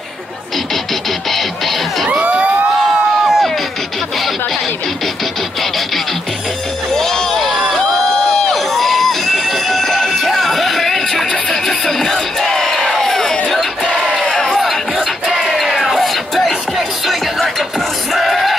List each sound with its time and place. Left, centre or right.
2.2 s crowd: right
2.9 s a sound: centre
6.9 s crowd: centre
15.0 s music: centre